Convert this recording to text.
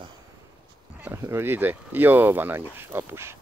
Ide. Jó van, anyus, apus.